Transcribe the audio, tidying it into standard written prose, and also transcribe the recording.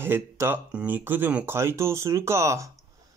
減った。肉でも解凍するか。